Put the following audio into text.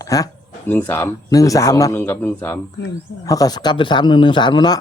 ฮะ 13 13 เนาะ 21 กับ 13 เขาก็กลับเป็น 3113 เนาะ